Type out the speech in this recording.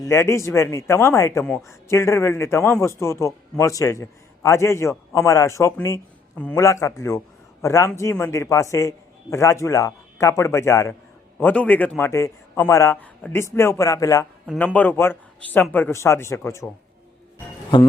Ladies વેરની તમામ આઇટમો, children વેરની તમામ વસ્તુઓ તો મળશે જ. આજે જ અમારા શોપની મુલાકાત લો, રામજી મંદિર પાસે, રાજુલા કાપડ બજાર. વધુ વિગત માટે અમારા ડિસ્પ્લે ઉપર આપેલા નંબર ઉપર સંપર્ક સાધી શકો છો.